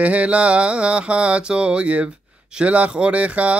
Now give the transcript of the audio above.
לחץ אויב, שלח אורך.